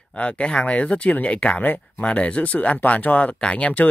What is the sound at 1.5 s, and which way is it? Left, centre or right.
Speech, left.